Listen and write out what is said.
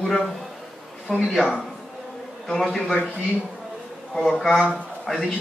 Familiar. Então nós temos aqui colocar as entidades.